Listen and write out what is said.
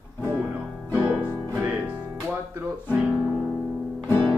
1, 2, 3, 4, 5.